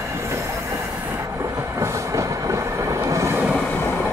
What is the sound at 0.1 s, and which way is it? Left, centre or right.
Train, right.